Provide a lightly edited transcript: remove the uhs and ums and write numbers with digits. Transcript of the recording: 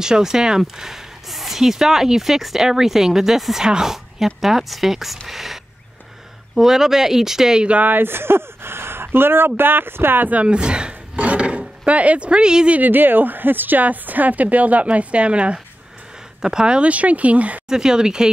Show Sam. He thought he fixed everything, but this is how, yep, that's fixed. A little bit each day, you guys. Literal back spasms. But it's pretty easy to do. It's just I have to build up my stamina. The pile is shrinking. Does it feel to be